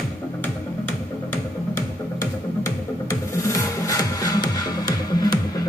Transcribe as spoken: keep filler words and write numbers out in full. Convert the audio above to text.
(no speech)